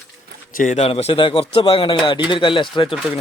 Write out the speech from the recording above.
ചെയ്താണ്. പക്ഷേ ഇതാ കുറച്ച് ഭാഗം കണ്ടെങ്കിൽ അടിയിലൊരു കല്ല് എക്സ്ട്രാ വെച്ച് കൊടുത്തേക്കണ്.